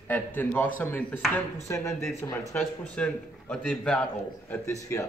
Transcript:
At den vokser med en bestemt procentandel som 50%, og det er hvert år, at det sker.